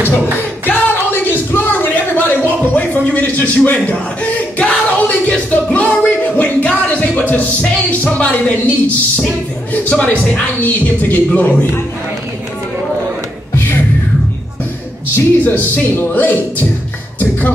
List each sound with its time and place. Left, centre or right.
0.4 s a sound: left
5.5 s music: left
7.9 s speech: left
13.6 s music: left
15.4 s speech: left